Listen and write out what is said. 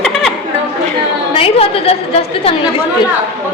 नाही, तू आता जास्त जास्त चांगली दिसते.